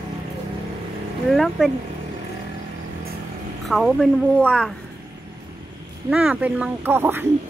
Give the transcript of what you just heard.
แล้วเป็น เขาเป็นวัว หน้าเป็นมังกร